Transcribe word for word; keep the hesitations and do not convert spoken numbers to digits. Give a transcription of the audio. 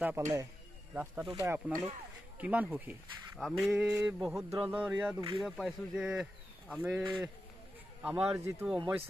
পালে, ৰাস্তাটো পাই আপোনালোক কিমান সুখী? আমি বহুত ধৰণৰ ইয়াত সুবিধা পাইছোঁ যে আমি আমাৰ যিটো সমস্যা।